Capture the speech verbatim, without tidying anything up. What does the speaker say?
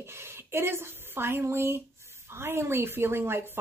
It is finally, finally feeling like fall.